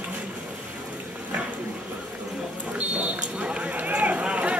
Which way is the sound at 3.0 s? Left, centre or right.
Right.